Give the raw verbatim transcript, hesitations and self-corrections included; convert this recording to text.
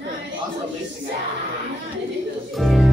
Also, Mason got.